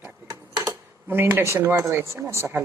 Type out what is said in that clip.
टाकले म्हणून इंडक्शन वाढवायचं ना असं.